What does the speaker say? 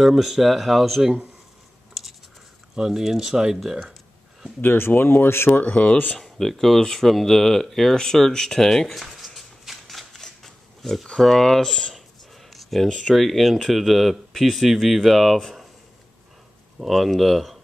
Thermostat housing on the inside there. There's one more short hose that goes from the AirSurge tank across and straight into the PCV valve on the